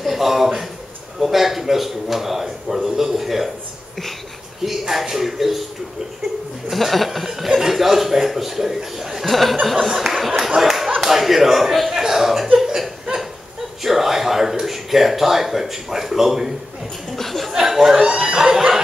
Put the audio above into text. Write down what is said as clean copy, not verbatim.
Well, back to Mr. One Eye, or the little head. He actually is stupid. And he does make mistakes. Like, sure, I hired her. She can't type, but she might blow me. Or